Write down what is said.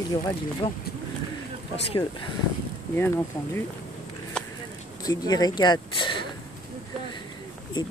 Il y aura du vent. Parce que, bien entendu, qui dit régate et